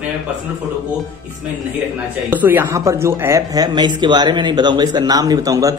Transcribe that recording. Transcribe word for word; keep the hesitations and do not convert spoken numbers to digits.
Personal photo को इसमें नहीं रखना चाहिए। दोस्तों यहाँ पर जो ऐप है मैं इसके बारे में नहीं बताऊंगा, इसका नाम नहीं बताऊंगा।